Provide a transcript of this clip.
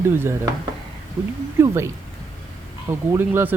വിചാരം. അയ്യോ വൈ. അപ്പോൾ കൂളിംഗ് ഗ്ലാസ്.